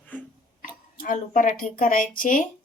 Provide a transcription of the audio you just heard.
आलू पराठे करायचे.